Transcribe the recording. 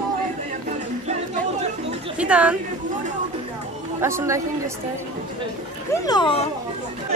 Fidan. Başındakini göster. Hello.